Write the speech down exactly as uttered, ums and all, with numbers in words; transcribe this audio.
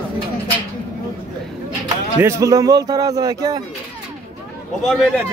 Nechi puldan bo'ldi tarozi aka? Olib.